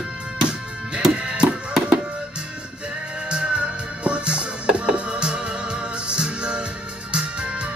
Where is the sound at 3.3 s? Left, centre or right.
Right.